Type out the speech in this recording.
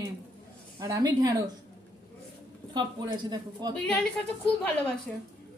আর আমি ঢেঁড়স সব পড়ে আছে দেখো কত। বিরিয়ানি খেতে খুব ভালোবাসে।